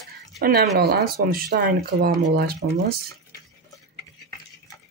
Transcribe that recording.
Önemli olan sonuçta aynı kıvama ulaşmamız.